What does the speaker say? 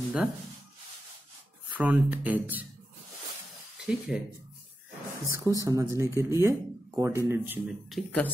The front edge. ठीक है, इसको समझने के लिए कोऑर्डिनेट ज्योमेट्री का।